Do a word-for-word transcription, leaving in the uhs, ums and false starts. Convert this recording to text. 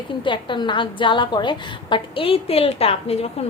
কিন্তু একটা নাক জ্বালা করে, বাট এই তেলটা আপনি যখন